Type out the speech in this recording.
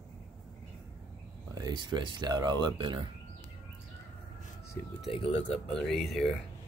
They stretched out all up in her. See if we take a look up underneath here.